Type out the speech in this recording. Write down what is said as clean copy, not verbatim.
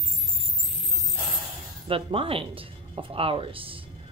That mind of ours.